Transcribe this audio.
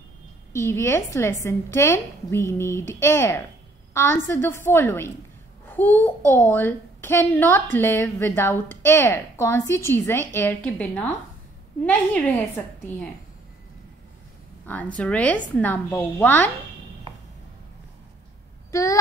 EVS Lesson 10, We Need Air. Answer the following. Who all cannot live without air? कौन सी चीजें air के बिना नहीं रह सकती हैं? Answer is number 1,